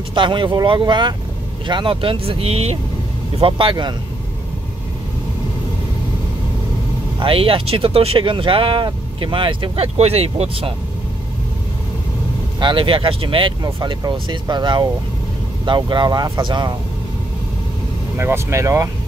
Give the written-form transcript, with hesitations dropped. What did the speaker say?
Que tá ruim, eu vou logo já anotando e vou apagando. Aí as tintas estão chegando já. O que mais? Tem um bocado de coisa aí pro outro som. Aí levei a caixa de médico, como eu falei pra vocês, pra dar o grau lá, fazer um negócio melhor.